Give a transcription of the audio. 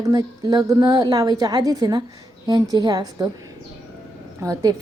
लग्न लावायच्या आधीच आहे ना ह्यांचे हे असतं ते.